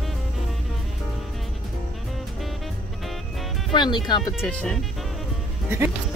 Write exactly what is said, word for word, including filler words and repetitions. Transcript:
Friendly competition.